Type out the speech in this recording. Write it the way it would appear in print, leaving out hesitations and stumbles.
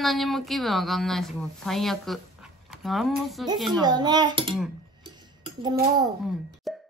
何も気分上がんないし、もう最悪。何も好きない。ですよね。うん。でも、うん。